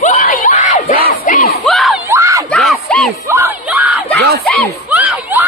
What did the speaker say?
Justice! Justice! Justice!